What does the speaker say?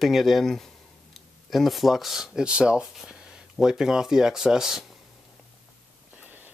It in the flux itself, wiping off the excess.